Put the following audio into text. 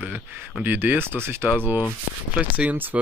Will. Und die Idee ist, dass ich da so vielleicht 10, 12